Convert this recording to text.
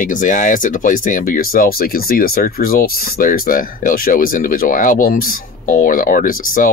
You can see I asked it to play Stand By Yourself, so you can see the search results. It'll show his individual albums or the artist itself.